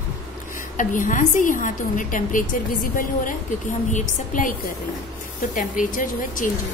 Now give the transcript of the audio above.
अब यहाँ से यहाँ तो हमें टेम्परेचर विजिबल हो रहा है क्योंकि हम हीट सप्लाई कर रहे हैं, तो टेम्परेचर जो है चेंज हो।